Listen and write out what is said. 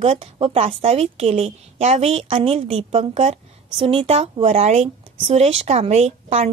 व प्रास्ताविक केले. यावेळी अनिल दीपंकर, सुनीता वराळे, सुरेश कांबळे, पांडू.